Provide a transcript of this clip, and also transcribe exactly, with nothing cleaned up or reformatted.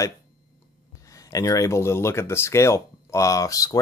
And you're able to look at the scale uh, square.